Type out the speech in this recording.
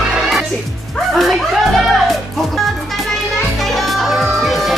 あ、いかない。捕まえましたよ。